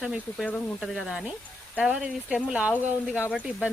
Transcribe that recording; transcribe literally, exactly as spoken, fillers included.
మీకు ఉపయోగంగా ఉంటుంది కదా అని. తర్వాత ఇది స్టెమ్ లావుగా ఉంది కాబట్టి ఇబ్బంది.